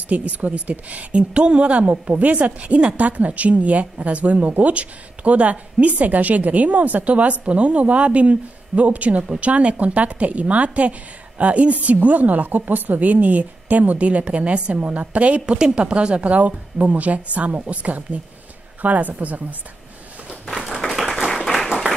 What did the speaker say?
Izkoristiti. In to moramo povezati in na tak način je razvoj mogoč. Tako da mi se ga že gremo, zato vas ponovno vabim v občino Poljčane, kontakte imate in sigurno lahko po Sloveniji te modele prenesemo naprej, potem pa pravzaprav bomo že samooskrbni. Hvala za pozornost.